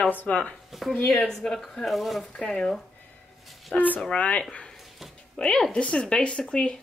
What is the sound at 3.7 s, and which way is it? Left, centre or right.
Speech, left.